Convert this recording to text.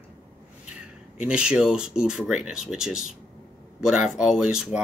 Initio's Oud for Greatness, which is what I've always